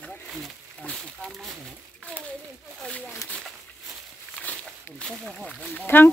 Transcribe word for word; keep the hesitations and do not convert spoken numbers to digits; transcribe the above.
ข้าง